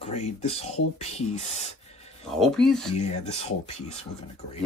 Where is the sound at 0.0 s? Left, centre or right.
Centre.